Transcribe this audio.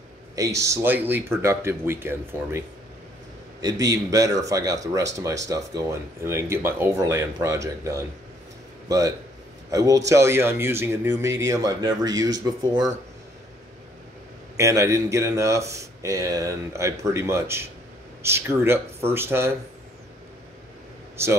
A slightly productive weekend for me. It'd be even better if I got the rest of my stuff going and then get my overland project done. But I will tell you, I'm using a new medium I've never used before, and I didn't get enough, and I pretty much screwed up the first time. So